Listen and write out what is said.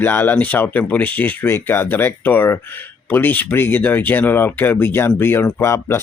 Kinilala ni Southern Police District Director Police Brigadier General Kirby John Brion Crap.